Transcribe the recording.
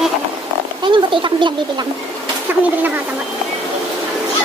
Ayan yung butika kong pinagbibilang. Na bumibili ng mga gamot.